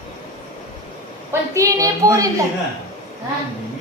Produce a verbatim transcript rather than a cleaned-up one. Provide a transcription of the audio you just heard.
पण तिने पोरीला म्हणली ना. हा? म्हणली.